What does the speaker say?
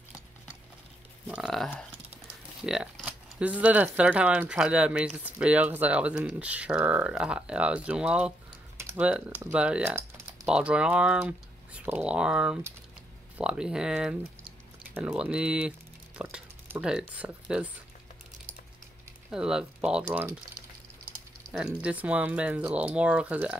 Yeah. This is like the third time I've tried to make this video because like I wasn't sure I was doing well. But yeah. Ball joint arm, swivel arm, floppy hand, bendable knee, foot rotates like this. I love ball joint. And this one bends a little more because